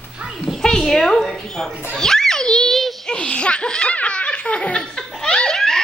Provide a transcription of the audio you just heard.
Hey, you. Thank you, Puppy.